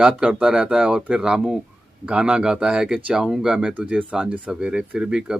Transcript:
याद करता रहता है। और फिर रामू गाना गाता है कि चाहूंगा मैं तुझे सांझ सवेरे, फिर भी कभी।